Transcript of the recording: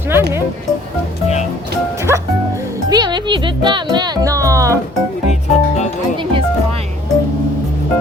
Man. Yeah. Liam, if you did that, man, nah. 우리 졌다고. I think he's crying.